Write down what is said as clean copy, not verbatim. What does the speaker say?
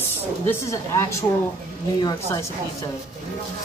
This is an actual New York slice of pizza.